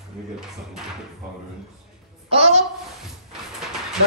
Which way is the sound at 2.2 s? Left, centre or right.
Centre.